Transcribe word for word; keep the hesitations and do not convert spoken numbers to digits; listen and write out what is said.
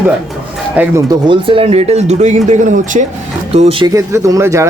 একদম। তো wholesale and retail দুটোই কিন্তু এখানে হচ্ছে। তো সেক্ষেত্রে তোমরা যারা